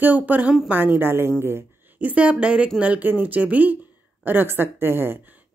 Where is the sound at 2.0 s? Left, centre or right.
Centre.